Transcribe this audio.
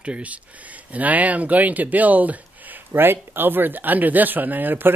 And I am going to build right over under this one. I'm going to put